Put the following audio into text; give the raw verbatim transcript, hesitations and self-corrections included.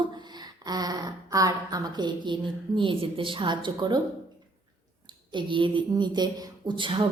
আর আমাকে এগিয়ে নিয়ে যেতে সাহায্য করো, এগিয়ে নিতে উৎসাহ।